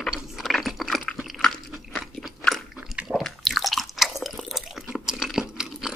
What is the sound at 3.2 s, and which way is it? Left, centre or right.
Chewing, centre.